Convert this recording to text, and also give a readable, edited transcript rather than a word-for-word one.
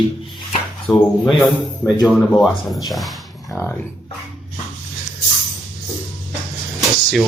So, ngayon, medyo nabawasan na siya. Ayan. Tapos yung